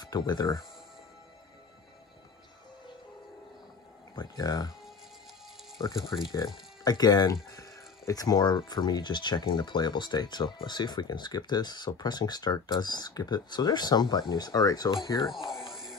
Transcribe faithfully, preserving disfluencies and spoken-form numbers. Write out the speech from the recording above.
To wither. But yeah, looking pretty good. Again, it's more for me just checking the playable state. So let's see if we can skip this. So pressing start does skip it. So there's some button use. All right, so here.